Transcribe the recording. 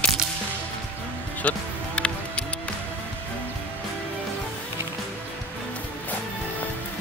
Shoot.